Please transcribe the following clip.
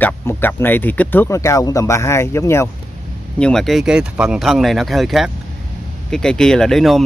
Một cặp này thì kích thước nó cao cũng tầm 32 giống nhau, nhưng mà cái phần thân này nó hơi khác. Cái cây kia là đế nôm.